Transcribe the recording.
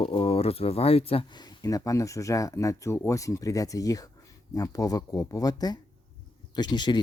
Розвиваються, і напевно, що вже на цю осінь прийдеться їх повикопувати. Точніше,